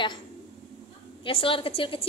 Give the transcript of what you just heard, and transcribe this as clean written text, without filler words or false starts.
Kessler kecil-kecil.